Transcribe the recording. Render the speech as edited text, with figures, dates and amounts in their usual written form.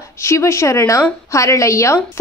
Shivasharana Haralayya.